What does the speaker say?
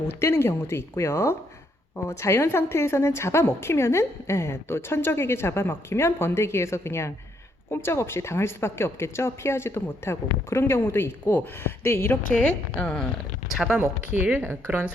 못 되는 경우도 있고요. 자연 상태에서는 잡아먹히면은 또 천적에게 잡아먹히면 번데기에서 그냥 꼼짝없이 당할 수밖에 없겠죠. 피하지도 못하고 그런 경우도 있고, 근데 이렇게 잡아먹힐 그런.